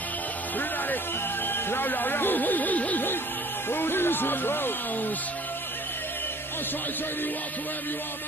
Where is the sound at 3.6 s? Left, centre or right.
Left.